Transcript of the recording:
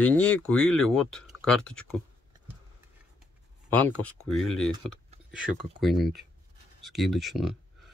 Линейку или вот карточку банковскую или еще какую-нибудь скидочную.